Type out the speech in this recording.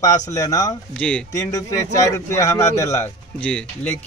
पास लेना जी। 3 रुपये 4 रुपये हमरा देलक जी। लेकिन।